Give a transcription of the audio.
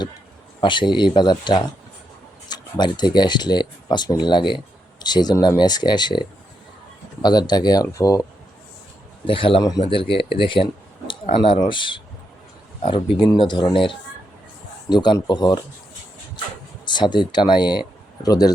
পাশেই এই বাজারটা, বাড়ি থেকে আসলে 5 মিনিট লাগে। সেই জন্য আমি আজকে এসে বাজারটাকে অল্প দেখালাম আপনাদেরকে। দেখেন আনারস আরও বিভিন্ন ধরনের দোকান পোহর, ছাতি টানাইয়ে রোদের।